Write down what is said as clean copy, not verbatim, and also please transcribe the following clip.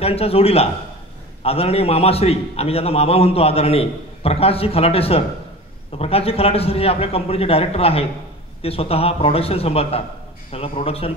त्यांच्या जोडीला आदरणीय मामाश्री, आम्ही ज्यांना मामा म्हणतो, आदरणीय प्रकाशजी खलाटे सर. तर प्रकाशजी खलाटे सर हे आपल्या कंपनीचे डायरेक्टर आहेत. ते स्वतः प्रोडक्शन सांभाळतात, सगळं प्रोडक्शन.